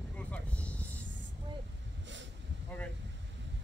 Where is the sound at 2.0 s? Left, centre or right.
Right.